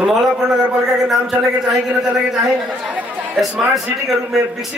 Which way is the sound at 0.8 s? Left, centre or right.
Centre.